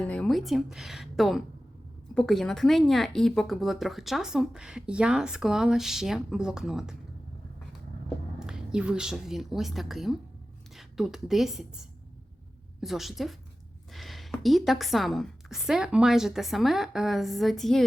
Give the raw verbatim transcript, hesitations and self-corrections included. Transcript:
Миті, то поки є натхнення і поки було трохи часу, я склала ще блокнот. І вийшов він ось таким. Тут десять зошитів. І так само, все майже те саме з тією.